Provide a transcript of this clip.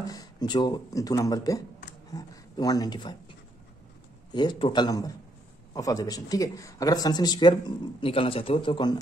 जो 2 नंबर पे 195, ये total number of observation, ठीक है। अगर आप सनशाइन स्क्वायर निकालना चाहते हो तो।